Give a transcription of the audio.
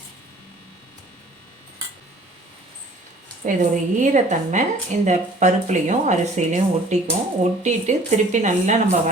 இதோட ஈரத்தன்மை இந்த பருப்புலேயும் அரிசிலையும் ஒட்டிக்கும். ஒட்டிட்டு திருப்பி நல்லா நம்ம